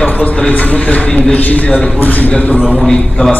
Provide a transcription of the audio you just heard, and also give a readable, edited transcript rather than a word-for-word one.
Au fost reținute prin decizia ale Curții Drepturilor Omului de la